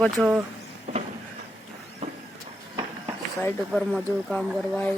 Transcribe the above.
છો, સાઈડ ઉપર મજૂર કામ કરવા.